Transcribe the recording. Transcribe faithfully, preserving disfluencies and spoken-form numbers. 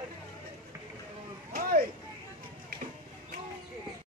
Hai.